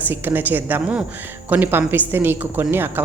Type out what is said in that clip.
ఇక్కడనే చేద్దాము, కొన్ని పంపిస్తే నీకు కొన్ని అక్క.